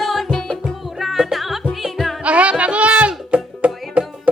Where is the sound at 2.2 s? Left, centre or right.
Right.